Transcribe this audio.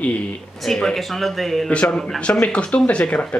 Sí, porque son los de los Y son mis costumbres y hay que respetar.